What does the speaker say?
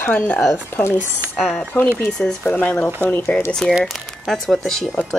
Ton of pony pieces for the My Little Pony Fair this year. That's what the sheet looked like.